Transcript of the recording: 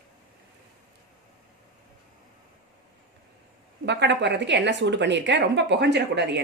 பக்கோடா போடுறதுக்கு எண்ணெய் சூடு பண்ணியிருக்கேன். ரொம்ப புகஞ்சிடக்கூடாது.